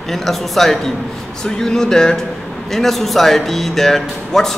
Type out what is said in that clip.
In a society. So you know that in a society that what's